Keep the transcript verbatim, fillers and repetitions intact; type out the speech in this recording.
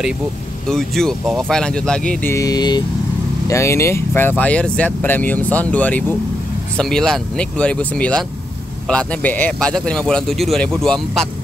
ribu tujuh. Pokoknya lanjut lagi di yang ini Vellfire Z Premium Sound dua ribu sembilan, N I K dua ribu sembilan, platnya B E, pajak lima bulan tujuh dua ribu dua puluh empat.